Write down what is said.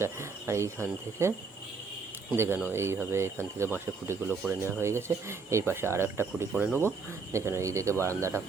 আর এইখান থেকে দেখে নাও, এইভাবে এখান থেকে বাঁশের খুঁটিগুলো করে নেওয়া হয়ে গেছে। এই পাশে আর একটা খুঁটি করে নেবো। দেখে নাও, এই দিকে বারান্দাটা।